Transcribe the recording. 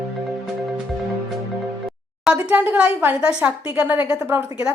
പതിറ്റാണ്ടുകളായി വനിതാ ശാക്തീകരണ രംഗത്ത് പ്രവർത്തിക്കുന്ന.